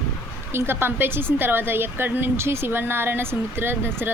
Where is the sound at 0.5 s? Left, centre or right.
Right.